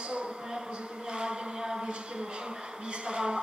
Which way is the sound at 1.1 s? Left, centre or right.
Right.